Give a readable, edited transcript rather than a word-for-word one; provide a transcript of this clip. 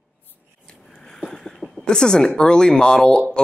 This is an early model